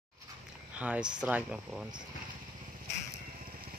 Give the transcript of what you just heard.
ហើយស្រេចបងប្អូន។